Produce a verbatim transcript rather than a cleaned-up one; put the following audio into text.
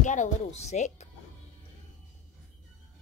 Got a little sick.